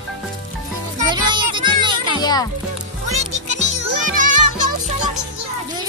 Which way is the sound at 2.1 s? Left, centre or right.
Centre.